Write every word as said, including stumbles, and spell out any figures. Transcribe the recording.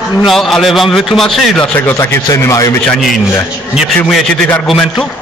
No, ale wam wytłumaczyli, dlaczego takie ceny mają być, a nie inne. Nie przyjmujecie tych argumentów?